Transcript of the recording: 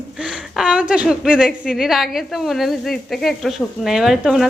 আমি তো শুকনি দেখছি, এর আগে তো মনে হলো যে এর থেকে একটু শুকনো, এবারে তো মনে।